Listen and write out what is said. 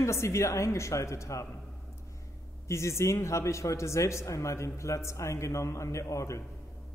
Dass Sie wieder eingeschaltet haben. Wie Sie sehen, habe ich heute selbst einmal den Platz eingenommen an der Orgel.